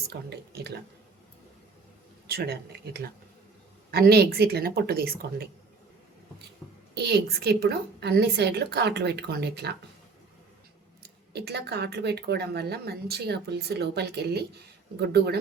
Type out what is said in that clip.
తీసుకోండి. ఇట్లా చూడండి, ఇట్లా అన్ని ఎగ్స్ ఇట్లనే పొట్టు తీసుకోండి. ఈ ఎగ్స్కి ఇప్పుడు అన్ని సైడ్లు కాట్లు పెట్టుకోండి. ఇట్లా ఇట్లా కాట్లు పెట్టుకోవడం వల్ల మంచిగా పులుసు లోపలికి వెళ్ళి గుడ్డు కూడా.